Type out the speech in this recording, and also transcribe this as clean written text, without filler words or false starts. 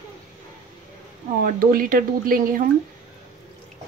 और 2 लीटर दूध लेंगे हम।